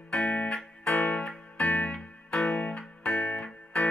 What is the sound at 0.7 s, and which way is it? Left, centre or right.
Music, left.